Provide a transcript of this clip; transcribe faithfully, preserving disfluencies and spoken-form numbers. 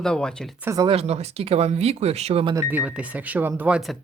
Це залежно, скільки вам віку, якщо ви мене дивитеся. Якщо вам двадцять.